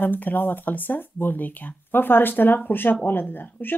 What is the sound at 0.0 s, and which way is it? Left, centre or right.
Speech, left.